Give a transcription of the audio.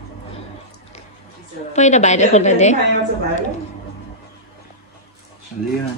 पहिला भाइलाई खोल्न दे.